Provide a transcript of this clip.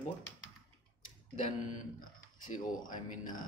Board, then CO, I mean.